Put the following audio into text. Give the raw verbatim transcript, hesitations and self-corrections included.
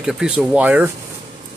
A piece of wire.